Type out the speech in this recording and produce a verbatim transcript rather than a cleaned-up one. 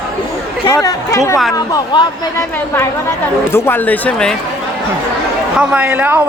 ก็ทุกวัน บอกว่าไม่ได้แมนบายก็น่าจะรู้ ทุกวันเลยใช่ไหมทำไมแล้วเอา